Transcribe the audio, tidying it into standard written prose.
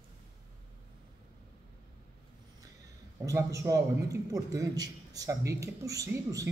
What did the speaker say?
Vamos lá, pessoal, é muito importante saber que é possível sim.